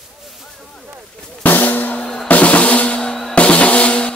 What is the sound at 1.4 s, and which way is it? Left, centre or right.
Drum, left.